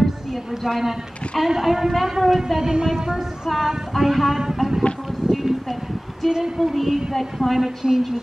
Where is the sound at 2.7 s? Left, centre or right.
Centre.